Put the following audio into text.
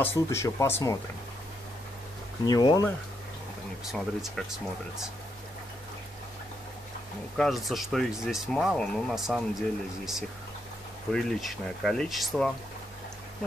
Растут еще, посмотрим. Неоны. Вот они, посмотрите, как смотрятся. Ну, кажется, что их здесь мало, но на самом деле здесь их приличное количество. Ну,